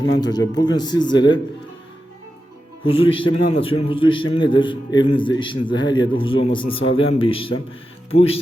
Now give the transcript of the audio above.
Ercüment Hoca. Bugün sizlere huzur işlemini anlatıyorum. Huzur işlemi nedir? Evinizde, işinizde, her yerde huzur olmasını sağlayan bir işlem. Bu işlem